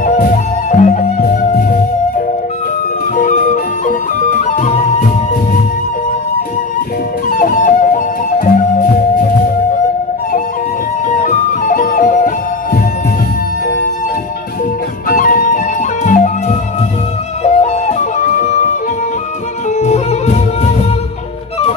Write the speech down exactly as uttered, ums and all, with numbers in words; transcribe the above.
(no speech)